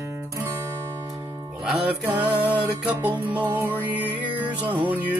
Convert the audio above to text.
Well, I've got a couple more years on you.